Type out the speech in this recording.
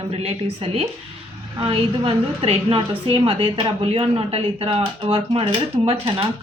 ನಮ್ಮ ರಿಲೇಟಿವ್ಸಲ್ಲಿ. ಇದು ಒಂದು ಥ್ರೆಡ್ ನಾಟು, ಸೇಮ್ ಅದೇ ಥರ ಬುಲಿಯಾನ್ ನಾಟಲ್ಲಿ ಈ ಥರ ವರ್ಕ್ ಮಾಡಿದ್ರೆ ತುಂಬ ಚೆನ್ನಾಗಿ.